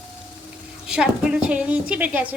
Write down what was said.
সবগুলো ছেড়ে দিয়েছি। এবার গ্যাসের